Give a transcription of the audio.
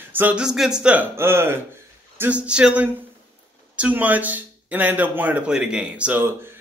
So just good stuff. Just chilling, too much, and I end up wanting to play the game. So.